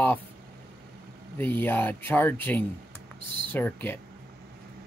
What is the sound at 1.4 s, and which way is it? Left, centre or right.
Speech, centre.